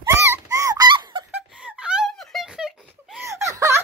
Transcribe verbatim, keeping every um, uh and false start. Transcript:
Au, mein Rücken.